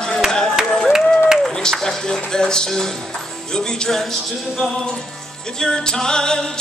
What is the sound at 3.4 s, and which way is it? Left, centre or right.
Music, centre.